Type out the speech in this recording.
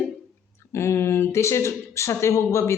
দেশের সাথে হোক বা।